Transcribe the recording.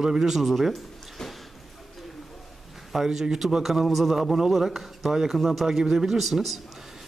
Sorabilirsiniz oraya. Ayrıca YouTube kanalımıza da abone olarak daha yakından takip edebilirsiniz.